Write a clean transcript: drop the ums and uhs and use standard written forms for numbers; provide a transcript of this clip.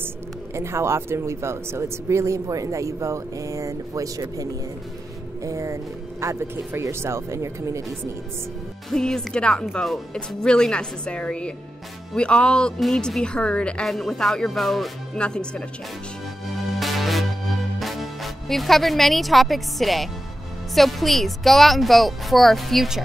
And how often we vote. So it's really important that you vote and voice your opinion and advocate for yourself and your community's needs. Please get out and vote. It's really necessary. We all need to be heard, and without your vote, nothing's going to change. We've covered many topics today, so please go out and vote for our future.